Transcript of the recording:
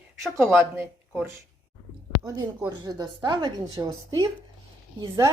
Шоколадний корж. Один корж вже достала, він вже остив. І зараз